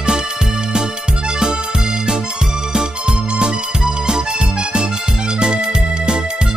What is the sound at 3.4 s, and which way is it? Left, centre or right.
Music, right.